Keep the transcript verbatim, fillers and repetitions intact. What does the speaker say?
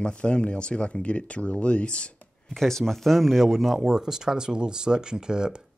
My thumbnail, see if I can get it to release. Okay, so my thumbnail would not work. Let's try this with a little suction cup.